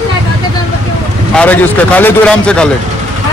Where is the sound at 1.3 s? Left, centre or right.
Centre.